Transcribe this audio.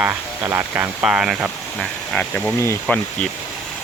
ตลาดกลางป่านะครับนะอาจจะบ่มีคอนกรีต